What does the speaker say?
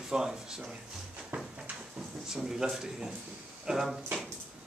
Five, sorry. Somebody left it here.